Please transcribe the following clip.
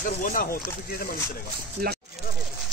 अगर वो ना हो तो फिर कैसे मालूम चलेगा?